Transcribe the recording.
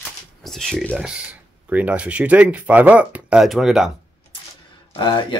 That's the shooty dice. Green dice for shooting. 5 up. Do you want to go down? Yeah.